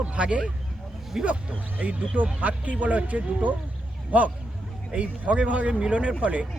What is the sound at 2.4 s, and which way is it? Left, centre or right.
Speech, right.